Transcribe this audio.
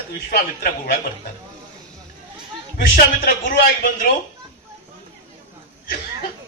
ವಿಶ್ವಾಮಿತ್ರ ಗುರುವಾಗಿ ಬರ್ತಾರೆ. ವಿಶ್ವಾಮಿತ್ರ ಗುರುವಾಗಿ ಬಂದ್ರು.